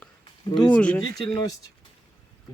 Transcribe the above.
Дуже. Производительность.